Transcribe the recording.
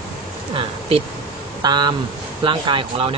ติดตามร่างกายของเรา